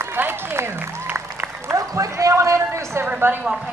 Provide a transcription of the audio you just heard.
Thank you. Real quickly, I want to introduce everybody while